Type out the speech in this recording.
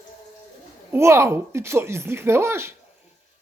Wow! I co, i zniknęłaś?